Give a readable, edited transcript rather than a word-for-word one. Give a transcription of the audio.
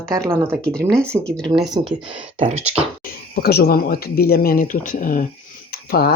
Натерла на такі дрібнесенькі, дрібнесенькі терочки. Покажу вам, от біля мене тут.